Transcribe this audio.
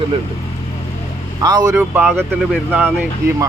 ഉണ്ട്. ആ ഒരു ഭാഗത്തിൽ വരുന്നതാണ് ഈ.